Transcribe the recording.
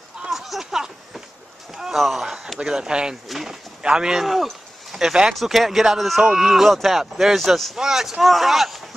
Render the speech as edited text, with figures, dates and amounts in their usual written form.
Oh, look at that pain. I mean, if Axel can't get out of this hold, you will tap. There's just... Come on, Axel. Tap.